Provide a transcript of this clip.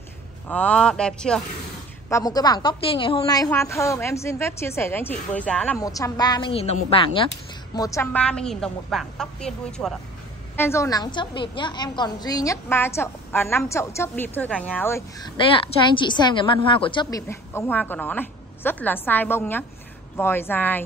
Đó, đẹp chưa? Và một cái bảng tóc tiên ngày hôm nay hoa thơm em xin phép chia sẻ cho anh chị với giá là 130.000 đồng một bảng nhá. 130.000 đồng một bảng tóc tiên đuôi chuột ạ. Enzo nắng chớp bịp nhá, em còn duy nhất 3 chậu, 5 chậu chớp bịp thôi cả nhà ơi. Đây ạ, cho anh chị xem cái màn hoa của chớp bịp này, bông hoa của nó này, rất là sai bông nhá. Vòi dài.